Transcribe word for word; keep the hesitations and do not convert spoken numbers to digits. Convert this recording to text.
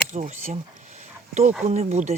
Зовсім. Толку не буде.